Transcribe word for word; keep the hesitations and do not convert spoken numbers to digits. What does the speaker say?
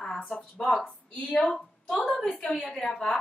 a softbox e eu, toda vez que eu ia gravar,